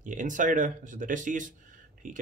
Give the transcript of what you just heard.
ये इनसाइड है, this is the testes, ठीक है।